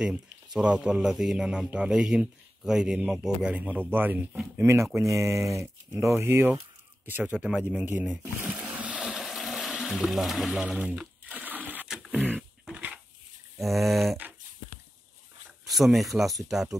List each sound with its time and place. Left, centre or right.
0.6 s speech: centre
4.6 s speech: right
7.4 s speech: centre; by 8.5 s right
8.5 s boat: right
9.0 s water: centre
10.6 s speech: centre
10.9 s a sound: right
11.9 s a sound: centre
12.7 s dog: centre
13.6 s a sound: centre
15.6 s speech: centre